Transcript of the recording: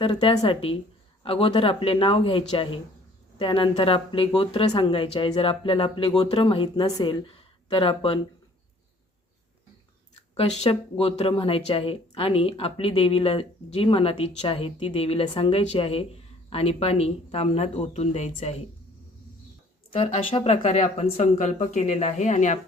तर त्यासाठी अगोदर आपले नाव घ्यायचे आहे, त्यानंतर आपले गोत्र सांगायचे आहे. जर आपल्याला आपले गोत्र माहीत नसेल तर आपण कश्यप गोत्र म्हणायचे आहे आणि आपली देवीला जी मनात इच्छा आहे ती देवीला सांगायची आहे आणि पाणी ताम्हणात ओतून द्यायचं आहे. तर अशा प्रकारे आपण संकल्प केलेला आहे आणि.